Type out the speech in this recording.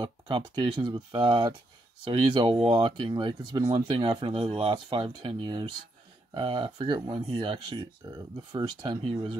Complications with that. So he's a walking, like, it's been one thing after another the last 5-10 years. I forget when he actually, the first time he was